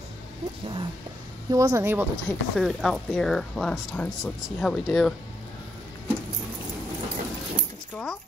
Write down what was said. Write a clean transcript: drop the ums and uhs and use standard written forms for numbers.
Yeah, he wasn't able to take food out there last time, so let's see how we do. Let's go out.